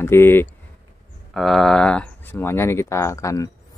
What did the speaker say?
Nanti semuanya ini kita akan